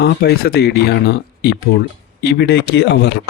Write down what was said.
ആ പൈസ തേടിയാണ് ഇപ്പോൾ ഇവിടേക്ക് അവർ.